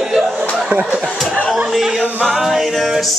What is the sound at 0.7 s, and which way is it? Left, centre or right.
Speech, right.